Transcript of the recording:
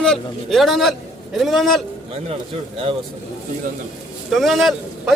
700, 800, 900.